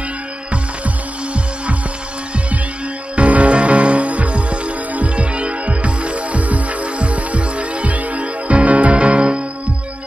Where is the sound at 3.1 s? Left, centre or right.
Right.